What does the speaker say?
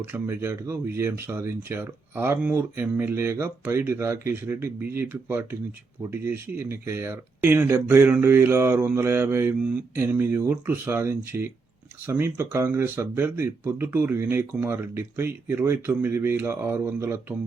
ఓట్ల మెజార్టీతో విజయం సాధించారు. ఆర్మూర్ ఎమ్మెల్యేగా పైడి రాకేష్ రెడ్డి బీజేపీ పార్టీ నుంచి పోటీ చేసి ఎన్నికయ్యారు. ఈయన 72,658 ఓట్లు సాధించి సమీప కాంగ్రెస్ అభ్యర్థి పొద్దుటూరు వినయ్ కుమార్ రెడ్డిపై 29,690.